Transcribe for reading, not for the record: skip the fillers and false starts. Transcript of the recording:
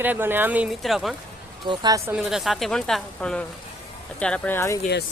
અને આમી મિત્ર પણ તો ખાસ અમે બધા સાથે ભણતા, પણ અત્યારે આપણે આવી ગયા.